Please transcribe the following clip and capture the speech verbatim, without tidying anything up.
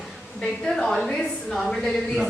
Better always normal delivery.